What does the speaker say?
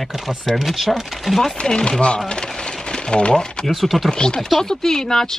Nekakva sendviča. Dva sendviča. Dva. Ovo, ili su to trokutići? To su ti.